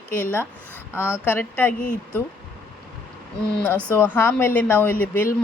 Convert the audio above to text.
ಇಲ್ಲ, ಕರೆಕ್ಟಾಗಿ ಇತ್ತು. ಸೊ ಆಮೇಲೆ ನಾವು ಇಲ್ಲಿ ಬಿಲ್.